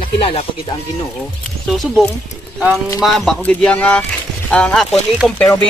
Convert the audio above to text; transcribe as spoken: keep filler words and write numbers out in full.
Nakilala pa gid ang Ginoo. So subong ang maamba ko gid nga ang akon i-compare.